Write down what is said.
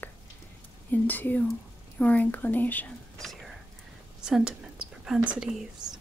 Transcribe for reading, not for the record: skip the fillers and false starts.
Into your inclinations, your sentiments, propensities.